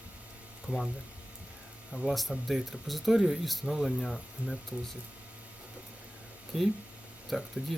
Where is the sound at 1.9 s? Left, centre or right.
Centre.